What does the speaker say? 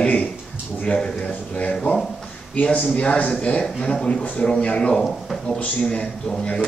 Που βλέπετε αυτό το έργο, ή αν συνδυάζεται με ένα πολύ κοφτερό μυαλό, όπως είναι το μυαλό.